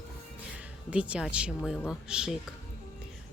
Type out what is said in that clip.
Дитяче мило шик.